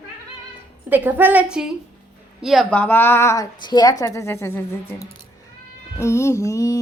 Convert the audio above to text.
দেখে ফেলেছি। ইয়া বাবা, ছে ছে ছে ছে ছে ছে ছে। ইহি।